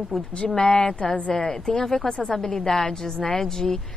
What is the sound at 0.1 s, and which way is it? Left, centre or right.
Speech, centre.